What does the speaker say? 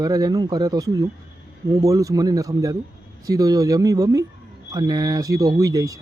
ઘરે જઈને હું કરે તો શું છું, હું બોલું છું મને નથી સમજાતું. સીધો જો જમી બમી અને સીધો હુઈ જઈશ.